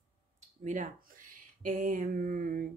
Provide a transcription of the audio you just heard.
Mirá,